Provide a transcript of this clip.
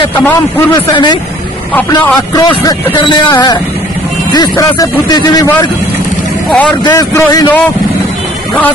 तमाम पूर्व सैनिक अपना आक्रोश व्यक्त करने आए हैं। जिस तरह से बुद्धिजीवी वर्ग और देशद्रोही लोग।